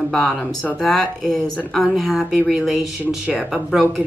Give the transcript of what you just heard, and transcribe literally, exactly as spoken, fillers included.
Bottom. So that is an unhappy relationship, a broken